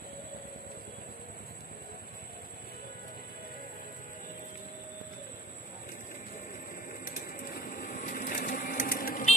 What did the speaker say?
(no speech)